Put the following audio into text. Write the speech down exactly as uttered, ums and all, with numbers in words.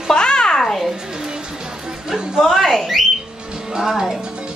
Five. Good boy. Five.